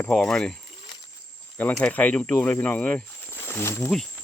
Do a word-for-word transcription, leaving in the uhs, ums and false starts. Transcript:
พอมานี่ กำลังไข่ไข่จุ่มๆเลยพี่น้องเอ้ย อุ้ย